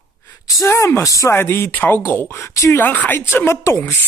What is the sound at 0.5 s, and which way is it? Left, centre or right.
Speech, left.